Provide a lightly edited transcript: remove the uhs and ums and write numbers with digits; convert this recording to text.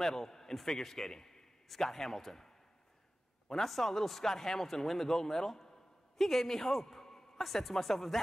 Medal in figure skating, Scott Hamilton. When I saw little Scott Hamilton win the gold medal, he gave me hope. I said to myself, if that